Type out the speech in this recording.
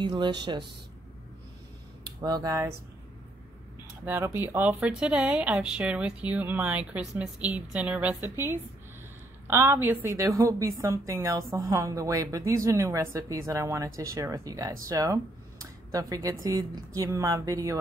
Delicious. Well, guys, that'll be all for today. I've shared with you my Christmas Eve dinner recipes. Obviously, there will be something else along the way, but these are new recipes that I wanted to share with you guys. So don't forget to give my video